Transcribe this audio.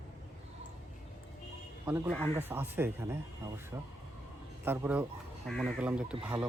অনেকগুলো আম গাছ আছে এখানে অবশ্য, তারপরেও মনে করলাম যে একটু ভালো।